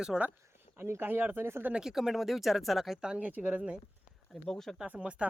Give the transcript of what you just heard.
सोडा. आणि काही अडचणी असेल तर नक्की कमेंटमध्ये विचारत चला, काही ताण घ्यायची गरज नाही. आणि बघू शकता असं मस्त.